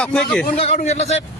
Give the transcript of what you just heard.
दाखवूया की. फोन का काढून घेतला साहेब?